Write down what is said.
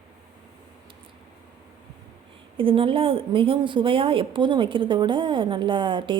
இது நல்லா மிகவும் சுவையாக எப்போதும் வைக்கிறத விட நல்லா.